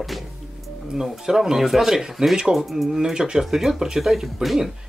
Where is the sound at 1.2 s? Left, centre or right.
Centre.